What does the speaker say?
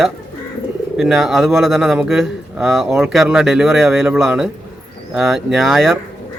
പിന്നെ അതുപോലെ തന്നെ നമുക്ക് all Kerala delivery available ആണ്. ഞായർ.